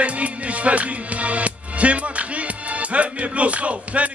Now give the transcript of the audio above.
Ihn nicht verdient. Thema Krieg, hör mir bloß auf. Kleine